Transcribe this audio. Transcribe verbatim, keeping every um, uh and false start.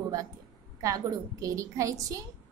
વાક્ય, કાગડો કેરી ખાય છે.